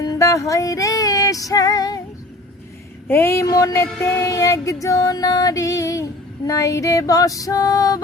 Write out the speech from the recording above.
হয় রে শেষ। এই মনেতে একজনারই নাই রে বসবাস।